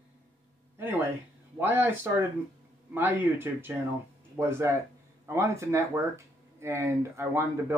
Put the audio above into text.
Anyway, why I started my YouTube channel was that I wanted to network and I wanted to build.